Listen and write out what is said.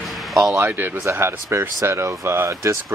All I did was I had a spare set of disc